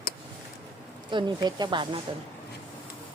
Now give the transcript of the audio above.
ตัวนี้เพชรจักบาทเนาะตัวนี้